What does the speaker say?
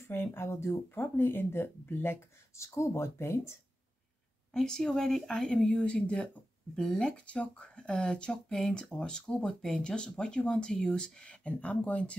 Frame I will do probably in the black schoolboard paint. And you see already I am using the black chalk paint or schoolboard paint, just what you want to use. And I'm going to